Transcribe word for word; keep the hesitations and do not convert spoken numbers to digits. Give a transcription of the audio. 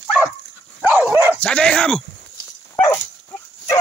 Sai daí, Rambo!